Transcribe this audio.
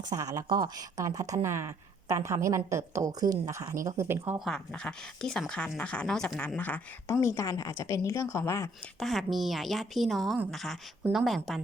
ษาแล้วก็การพัฒนาการทำให้มันเติบโตขึ้นนะคะอันนี้ก็คือเป็นข้อความนะคะที่สำคัญนะคะ นอกจากนั้นนะคะ ต้องมีการอาจจะเป็นในเรื่องของว่าถ้าหากมีญาติพี่น้องนะคะ คุณต้องแบ่งปัน